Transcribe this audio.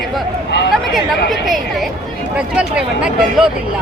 ನಮಗೆ ನಂಬಿಕೆ ಇದೆ, ಪ್ರಜ್ವಲ್ ರೇವಣ್ಣ ಗೆಲ್ಲೋದಿಲ್ಲ.